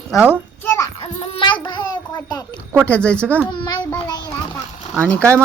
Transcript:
आओ. चला, माल भरायला कोट्यात. कोठ्यात जायचं का? माल भरायला आता. आणि काय?